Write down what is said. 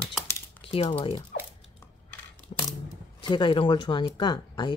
거죠. 귀여워요. 제가 이런 걸 좋아하니까 아이.